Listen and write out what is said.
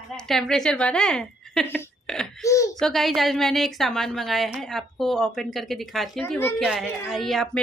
Temperature बढ़ा है। So guys आज मैंने एक सामान मंगाया है, आपको ओपन करके दिखाती हूँ कि वो क्या है। आइए आप।